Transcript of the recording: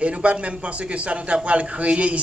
E nou pa t menm panse ke sa nou ta pral kreye.